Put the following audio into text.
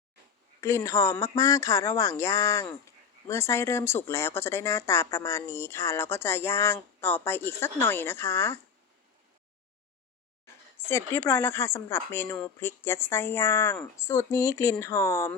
กลิ่นหอมมากๆค่ะระหว่างย่าง เมื่อไส้เริ่มสุกแล้วก็จะได้หน้าตาประมาณนี้ค่ะ เราก็จะย่างต่อไปอีกสักหน่อยนะคะ เสร็จเรียบร้อยแล้วค่ะสำหรับเมนูพริกยัดไส้ย่าง สูตรนี้กลิ่นหอม